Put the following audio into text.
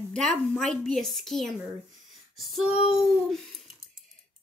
That might be a scammer. So